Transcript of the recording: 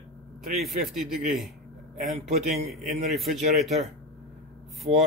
350 degree and putting in the refrigerator for